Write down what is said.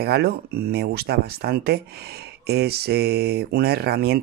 Regalo, me gusta bastante, es una herramienta.